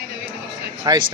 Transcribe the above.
Ajde vidimo šta će. Ajde.